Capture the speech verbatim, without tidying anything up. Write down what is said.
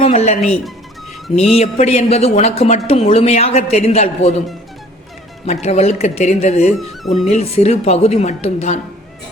அல்ல நீ. நீ எப்படி என்பது உனக்கு மட்டும் முழுமையாக தெரிந்தால் போதும். மற்றவர்களுக்கு தெரிந்தது உன்னில் சிறு பகுதி மட்டும்தான்.